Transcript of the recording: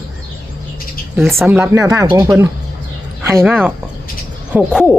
สำหรับแนวทางของเพิ่นให้มาหกคู่